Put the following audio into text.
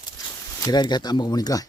계란 이렇게 따 먹어보니까.